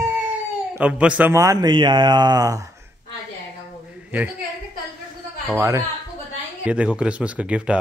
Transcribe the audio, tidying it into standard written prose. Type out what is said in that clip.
अब बस सामान नहीं आया। आ जाएगा वो भी। वो तो कह रहे थे कल परसों तक आ हमारे जाएगा, आपको बताएंगे। ये देखो क्रिसमस का गिफ्ट आया।